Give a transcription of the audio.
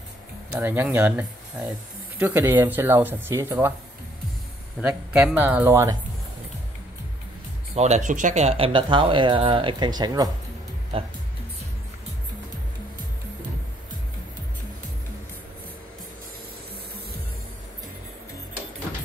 Đây là nhắn nhện này. Đây, trước khi đi em sẽ lau sạch sẽ cho các bác. Rách kém loa này, loa đẹp xuất sắc nha. Em đã tháo canh sẵn rồi. Đây.